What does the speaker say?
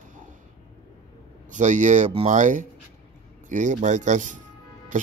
Sa ye mai, mai kas.